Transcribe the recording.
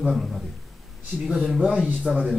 얼마 돼? 12가 되는 거야? 24가 되는